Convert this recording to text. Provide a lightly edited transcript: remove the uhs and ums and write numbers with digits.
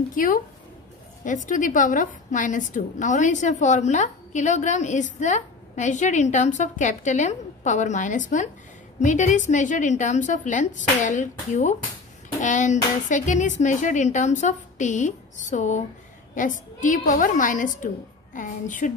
Cube S to the power of minus 2. Now is a formula. Kilogram is the measured in terms of capital M power minus 1. Meter is measured in terms of length, so L cube, and the second is measured in terms of T, so S T power minus 2, and should